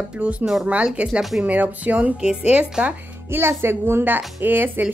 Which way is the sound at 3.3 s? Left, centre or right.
Right.